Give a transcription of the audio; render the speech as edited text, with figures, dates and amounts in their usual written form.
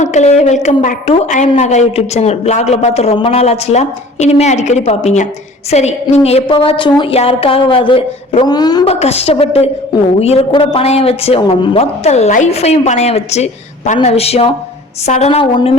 மக்களே, welcome back to I am Naga YouTube channel. பிளாக்ல பார்த்து ரொம்ப நாள் ஆச்சுல, இனிமேல் அடிக்கடி பார்ப்பீங்க. சரி, நீங்கள் எப்போவாச்சும் யாருக்காகவாது ரொம்ப கஷ்டப்பட்டு உங்கள் உயிரை கூட பணையம் வச்சு, உங்கள் மொத்த லைஃப்பையும் பணையம் வச்சு பண்ண விஷயம் சடனாக ஒன்றுமே.